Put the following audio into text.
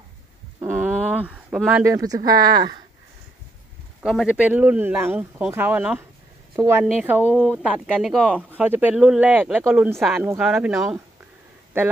อ๋อ ประมาณเดือนพฤษภา ก็มันจะเป็นรุ่นหลังของเขาอะเนาะ ทุกวันนี้เขาตัดกันนี่ก็เขาจะเป็นรุ่นแรกแล้วก็รุ่นสานของเขานะพี่น้อง